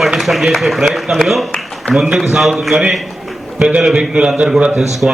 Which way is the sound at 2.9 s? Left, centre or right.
Centre.